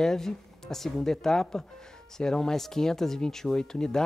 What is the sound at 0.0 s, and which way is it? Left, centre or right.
Speech, centre.